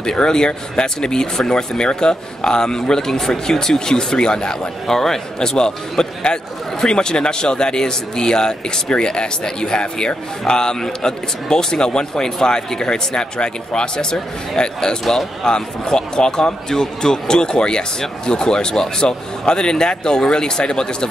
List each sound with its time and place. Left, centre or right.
0.0 s a man's voice: left
4.8 s a man's voice: centre